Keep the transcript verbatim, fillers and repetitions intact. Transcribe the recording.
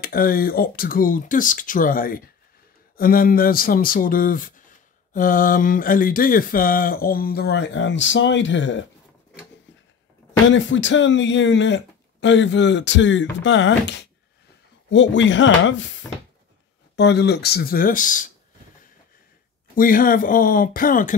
A optical disc tray, and then there's some sort of um, L E D affair on the right hand side here. Then if we turn the unit over to the back, what we have, by the looks of this, we have our power